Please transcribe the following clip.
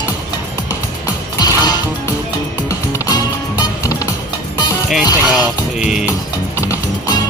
Anything else, please?